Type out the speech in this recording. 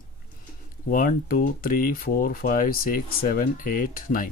1 2 3 4 5 6 7 8 9.